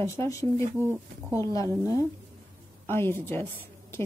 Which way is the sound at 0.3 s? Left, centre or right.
Centre.